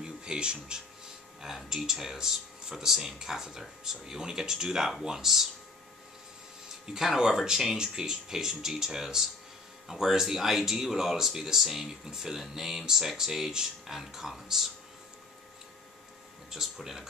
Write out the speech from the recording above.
New patient details for the same catheter. So you only get to do that once. You can, however, change patient details, and whereas the ID will always be the same, you can fill in name, sex, age, and comments. I'll just put in a